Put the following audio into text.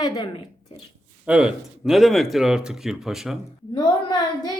Ne demektir? Evet. Ne demektir artık yıl paşa? Normalde